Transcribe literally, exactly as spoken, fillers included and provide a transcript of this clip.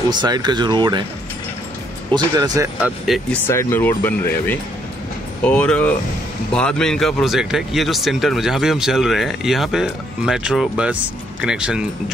उस साइड का जो रोड है उसी तरह से अब इस साइड में रोड बन रहे हैं अभी। और बाद में इनका प्रोजेक्ट है कि ये जो सेंटर में जहाँ भी हम चल रहे हैं यहाँ पे metro bus connection.